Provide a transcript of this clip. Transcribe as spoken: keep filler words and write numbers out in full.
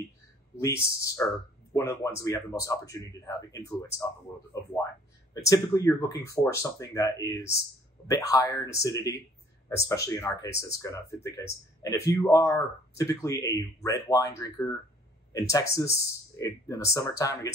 Least, or one of the ones we have the most opportunity to have influence on the world of wine. But typically you're looking for something that is a bit higher in acidity, especially in our case, that's gonna fit the case. And if you are typically a red wine drinker in Texas, it, in the summertime, it gets